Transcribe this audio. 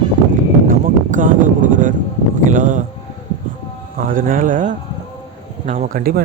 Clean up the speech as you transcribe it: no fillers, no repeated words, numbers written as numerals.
நமக்காக கொடுக்குறாரு. ஓகேங்களா? அதனால் நாம் கண்டிப்பாக.